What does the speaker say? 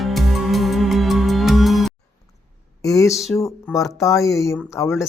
യേശു മർത്തായെയും അവളുടെ